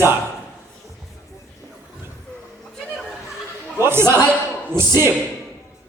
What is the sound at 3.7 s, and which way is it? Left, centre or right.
Speech, right.